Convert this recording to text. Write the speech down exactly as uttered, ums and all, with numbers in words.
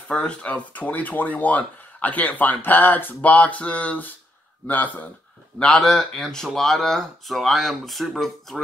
First of twenty twenty-one. I can't find packs, boxes, nothing. Nada enchilada. So I am super thrilled.